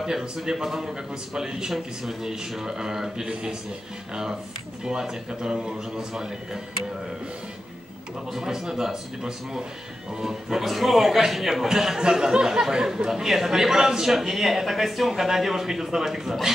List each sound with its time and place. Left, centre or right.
0.0 s a man's voice: centre
8.3 s a man's voice: centre